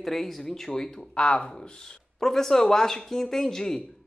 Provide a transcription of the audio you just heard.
3 28 avos. Professor, eu acho que entendi.